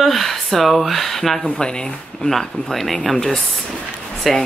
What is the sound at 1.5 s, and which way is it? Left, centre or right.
Speech, centre.